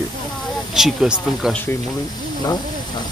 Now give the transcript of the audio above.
Cică stânca șuimului, nu? Da.